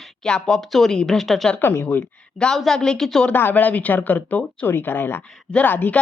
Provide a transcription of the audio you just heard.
की आपोआप चोरी, भ्रष्टाचार कमी होईल. गाव जागले की चोर 10 वेळा विचार करतो चोरी करायला. जर अधिकारी.